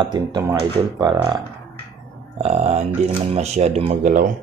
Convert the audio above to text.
Natin ito mga idol para hindi naman masyado magalaw.